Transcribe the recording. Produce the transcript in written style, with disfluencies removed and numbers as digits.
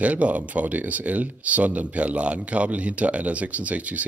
Selber am VDSL, sondern per LAN-Kabel hinter einer 66